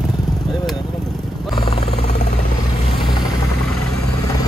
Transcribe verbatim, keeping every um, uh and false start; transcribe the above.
മതി മതി, രണ്ടെണ്ണം മതി.